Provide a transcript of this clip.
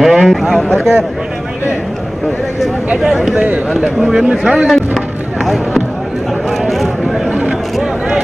Okay. నువ్వు ఎన్నిసార్లు.